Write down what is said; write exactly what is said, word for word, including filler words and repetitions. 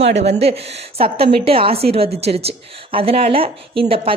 மாடு வந்து சத்தமிட்டு ஆசீர்வதிச்சிருச்சு. அதனால் இந்த ப.